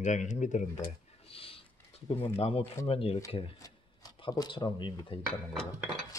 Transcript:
굉장히 힘이 드는데 지금은 나무 표면이 이렇게 파도처럼 이미 돼 있다는 거죠.